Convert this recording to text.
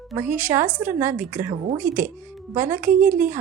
ಮಹಿಷಾಸುರನ ವಿಗ್ರಹವೂ ಇದೆ. ಬಲಕೈಯಲ್ಲಿ.